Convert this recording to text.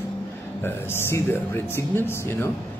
See the red signals, you know.